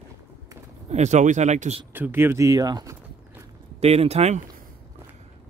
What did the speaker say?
As always, I like to give the date and time.